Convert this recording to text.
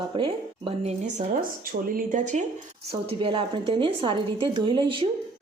આપણે બંનેને સરસ છોલી લીધા છે. સૌથી પહેલાં આપણે તેને સારી રીતે ધોઈ લઈશું.